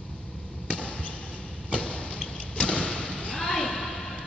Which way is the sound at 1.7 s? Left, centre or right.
Left.